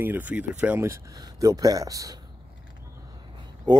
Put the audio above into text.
To feed their families, they'll pass. Or